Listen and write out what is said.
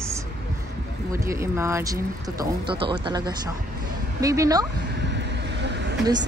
Would you imagine? Totoong totoo talaga siya. Baby, no? This